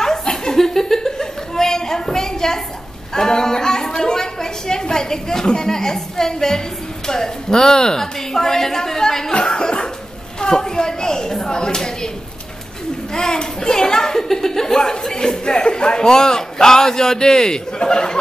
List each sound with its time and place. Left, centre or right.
0.0 s chuckle: centre
3.2 s a sound: left
7.1 s a woman's voice: centre
9.3 s speech: left
13.1 s speech: left